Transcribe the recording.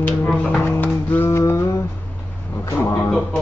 Oh, come on.